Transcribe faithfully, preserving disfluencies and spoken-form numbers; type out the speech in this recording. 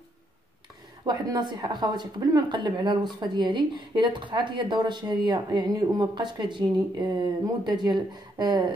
واحد النصيحة اخواتي قبل ما نقلب على الوصفة ديالي، الا تقطعات لي الدورة الشهرية يعني وما بقاش كتجيني مده ديال.